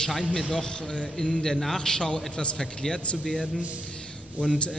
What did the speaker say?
Scheint mir doch in der Nachschau etwas verklärt zu werden. Und